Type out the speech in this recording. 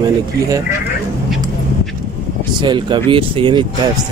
मैंने की है सैल कबीर से, यानी तैफ से।